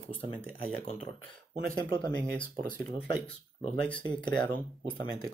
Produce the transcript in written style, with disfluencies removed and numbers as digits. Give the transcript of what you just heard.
Justamente haya control. Un ejemplo también es, por decir, los likes. Los likes se crearon justamente.